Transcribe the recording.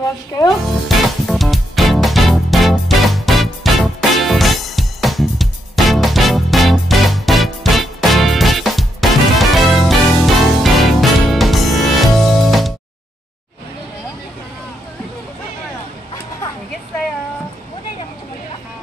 도와줄게요. 알겠어요.